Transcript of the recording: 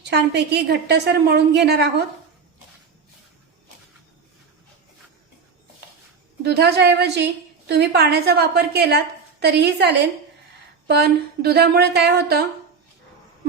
छानपैकी घट्टसर मळून घेणार आहोत. दुधाच्या ऐवजी तुम्ही पाण्याचा वापर केलात तरीही चालेल, पण दुधामुळे काय होतं,